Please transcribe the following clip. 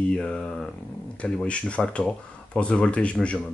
calibration factor for the voltage measurement.